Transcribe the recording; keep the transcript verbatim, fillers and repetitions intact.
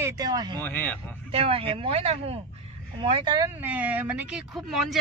তেওঁ আহে। মইহে আহোঁ। তেওঁ আহে, মই নাহোঁ। মই কাৰণ মানে কি খুব মন যায়।